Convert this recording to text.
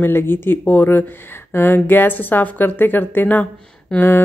में लगी थी और गैस साफ़ करते करते ना।